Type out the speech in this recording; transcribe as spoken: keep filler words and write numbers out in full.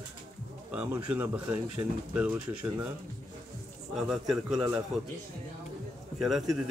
פעם ראשונה בחיים שאני מתפלל ראש השנה, עברתי על כל ההלכות. כי הלכתי.